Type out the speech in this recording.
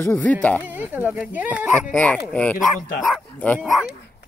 Su cita. Sí, que lo que quiere es lo que quiere. Quiere montar. Sí.